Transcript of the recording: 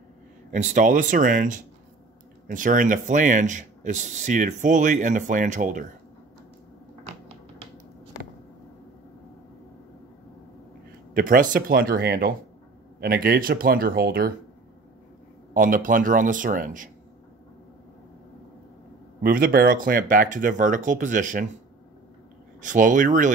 Install the syringe, ensuring the flange is seated fully in the flange holder. Depress the plunger handle and engage the plunger holder on the plunger on the syringe. Move the barrel clamp back to the vertical position. Slowly release.